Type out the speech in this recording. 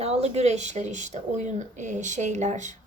Yağlı güreşler işte oyun şeyler.